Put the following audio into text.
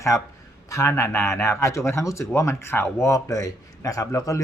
ครับทาหนาๆนะครับทาจนกระทั่งรู้สึกว่ามันขาววอกเลยนะครับแล้วก็